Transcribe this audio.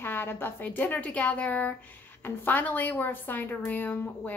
Had a buffet dinner together, and finally were assigned a room where